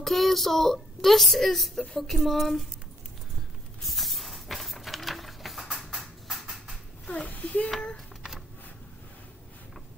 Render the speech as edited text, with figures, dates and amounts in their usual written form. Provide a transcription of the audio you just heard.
Okay, so this is the Pokemon right here.